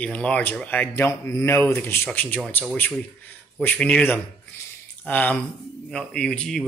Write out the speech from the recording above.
Even larger. I don't know the construction joints. I wish we knew them. You